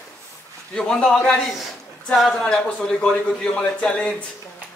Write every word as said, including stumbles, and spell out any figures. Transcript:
योभन्दा अगाडि चारजना ऱ्यापर्सहरूले गरेको थियो मलाई च्यालेन्ज।